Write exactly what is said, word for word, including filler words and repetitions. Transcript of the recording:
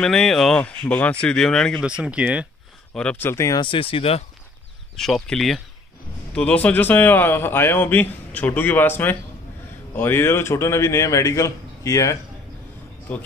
मैंने भगवान श्री देवनारायण के दर्शन किए हैं और अब चलते हैं यहाँ से सीधा शॉप के लिए। तो दोस्तों जैसे मैं आया हूँ अभी छोटू के पास में, और ये देखो छोटू ने अभी नया मेडिकल किया है। तो।